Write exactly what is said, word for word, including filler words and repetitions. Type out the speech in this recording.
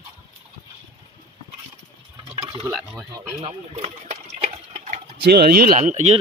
Chưa có lạnh không ơi. Uống nóng cũng được. Xíu là dưới lạnh, dưới.